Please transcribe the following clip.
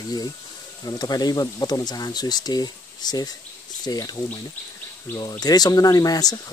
है। र म तपाईँलाई यही बताउन चाहन्छु, stay safe, stay at home होइन। र धेरै सम्झना अनि माया छ।